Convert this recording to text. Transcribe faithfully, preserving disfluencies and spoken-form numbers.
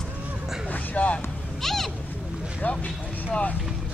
Nice shot. In. Yep, nice shot.